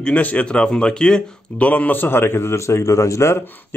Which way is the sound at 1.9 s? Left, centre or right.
Left.